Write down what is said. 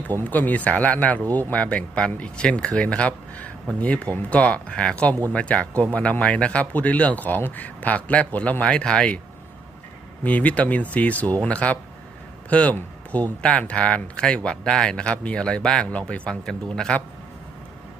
ผมก็มีสาระน่ารู้มาแบ่งปันอีกเช่นเคยนะครับ วันนี้ผมก็หาข้อมูลมาจากกรมอนามัยนะครับ พูดในเรื่องของผักและผลไม้ไทย มีวิตามินซีสูงนะครับ เพิ่มภูมิต้านทานไข้หวัดได้นะครับ มีอะไรบ้างลองไปฟังกันดูนะครับ